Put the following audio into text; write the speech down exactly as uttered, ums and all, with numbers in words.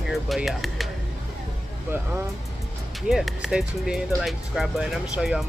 Here, but yeah. But um, yeah, stay tuned in, the like, subscribe button. I'm gonna show y'all.